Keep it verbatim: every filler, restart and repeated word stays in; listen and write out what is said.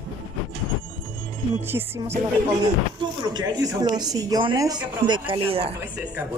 Muchísimo, se los recomiendo. Todo lo que hay es Los sillones de calidad.